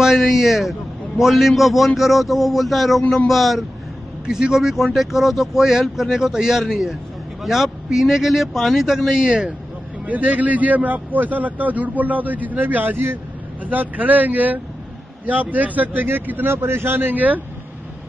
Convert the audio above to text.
नहीं है। मोल्लिम को फ़ोन करो तो वो बोलता है रॉन्ग नंबर, किसी को भी कांटेक्ट करो तो कोई हेल्प करने को तैयार नहीं है। यहाँ पीने के लिए पानी तक नहीं है। ये देख लीजिए, मैं आपको ऐसा लगता है झूठ बोल रहा हूँ तो जितने भी हाजी हज़रात खड़े हैंगे ये आप देख सकते हैं कितना परेशान हैंगे।